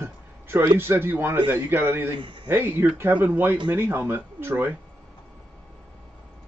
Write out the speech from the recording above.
Troy, you said you wanted that. You got anything? Hey, your Kevin White mini helmet, Troy.